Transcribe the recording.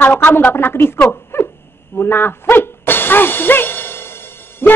Kalau kamu nggak pernah ke disko. Munafik. Susi.